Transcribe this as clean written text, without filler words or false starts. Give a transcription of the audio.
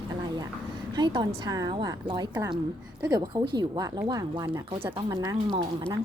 อะไรอะให้ตอนเช้าอะ100 กรัม ถ้าเกิดว่าเขาหิวอะระหว่างวันอะเขาจะต้องมานั่งมองมานั่ง